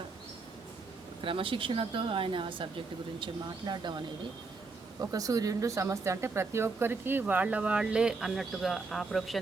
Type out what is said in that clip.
క్రమశిక్షణతో ఆయన ఆ సబ్జెక్ట్ గురించి మాట్లాడడం అనేది ఒక సూర్యుడు సమస్య అంటే ప్రతి ఒక్కరికి వాళ్ళ వాళ్ళే అన్నట్టుగా ఆ ప్రొఫెషన్.